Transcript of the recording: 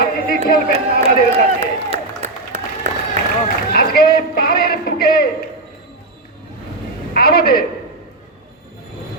রাজনীতি খেলবেন না আমাদের সাথে। আজকে পাহাড়ের বুকে আমাদের।